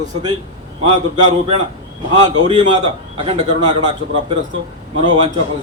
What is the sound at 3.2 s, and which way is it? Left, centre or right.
Speech, right.